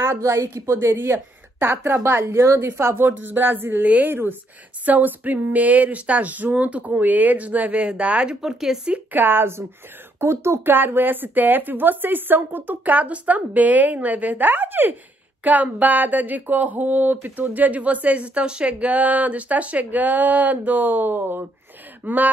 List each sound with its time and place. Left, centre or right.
0.0 s speech: right; by 8.9 s centre
8.9 s speech: right